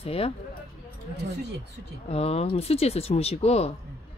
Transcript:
세요? 수지. 그럼 수지에서 주무시고.